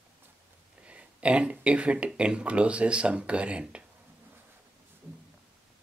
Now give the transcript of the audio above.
And if it encloses some current,